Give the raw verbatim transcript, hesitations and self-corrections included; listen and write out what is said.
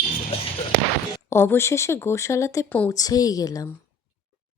অবশেষে গোশালাতে পৌঁছেই গেলাম।